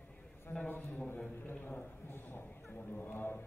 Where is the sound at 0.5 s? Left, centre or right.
Left.